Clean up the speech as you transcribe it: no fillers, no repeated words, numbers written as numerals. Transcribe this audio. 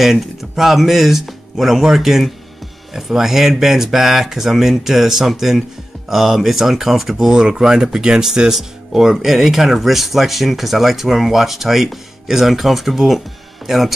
And the problem is, when I'm working, if my hand bends back because I'm into something, it's uncomfortable. It'll grind up against this, or any kind of wrist flexion, because I like to wear my watch tight, is uncomfortable. And on